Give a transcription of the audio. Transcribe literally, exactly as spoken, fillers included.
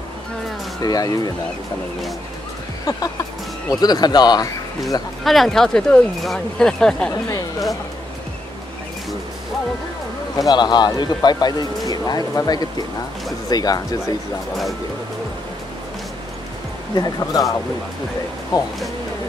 好漂亮啊！对呀，远远的就看到这样。我真的看到啊，你知道？它两条腿都有羽毛，你看很美。嗯，看到了哈，有一个白白的一个点啊，一个白白一个点啊，就是这个啊，就是这一只啊，白白一点。你还看不到啊？我不谁？哦。